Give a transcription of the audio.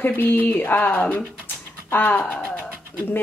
Could be